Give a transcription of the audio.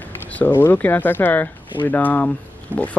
So we're looking at a car with about